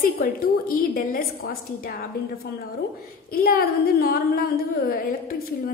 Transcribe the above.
Equal to E del S cos theta அப்படின்ற ஃபார்மில் வரும். இல்லை அது வந்து நார்மலாக வந்து எலக்ட்ரிக் ஃபீல்டு.